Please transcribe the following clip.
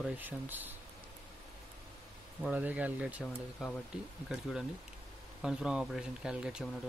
Operations కూడా అదే calculate చేయమంటది. కాబట్టి ఇక్కడ చూడండి, funds from operation calculate చేయమన్నాడు.